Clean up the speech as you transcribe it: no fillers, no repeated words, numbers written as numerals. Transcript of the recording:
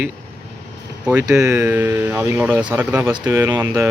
போயிட்டு அவங்களோட சரக்கு தான் ஃபஸ்ட்டு வேணும். அந்த.